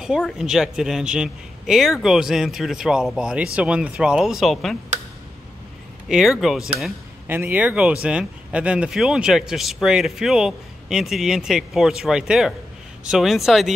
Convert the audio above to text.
Port injected engine, air goes in through the throttle body. So when the throttle is open, air goes in, and the air goes in, and then the fuel injectors spray the fuel into the intake ports right there. So inside the